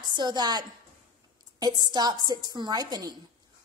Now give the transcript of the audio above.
So that it stops it from ripening.